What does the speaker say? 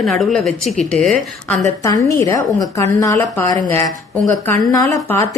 நடுவுல வச்சுக்கிட்டு அந்த தண்ணீரை உங்க கண்ணால பாருங்க. உங்க கண்ணால பார்த்து.